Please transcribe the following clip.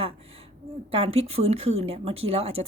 การพลิกฟื้นคืนเนี่ยบางทีเราอาจจะ